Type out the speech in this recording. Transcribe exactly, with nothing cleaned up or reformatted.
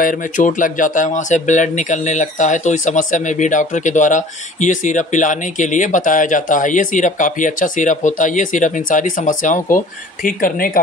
पैर में चोट लग जाता है, वहाँ से ब्लड निकलने लगता है, तो इस समस्या में भी डॉक्टर के द्वारा ये सिरप पिलाने के लिए बताया जाता है। ये सिरप काफ़ी अच्छा सिरप होता है। ये सिरप इन सारी समस्याओं को ठीक करने का।